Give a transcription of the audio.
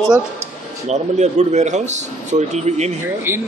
Sir? Normally a good warehouse, so it will be in here. In.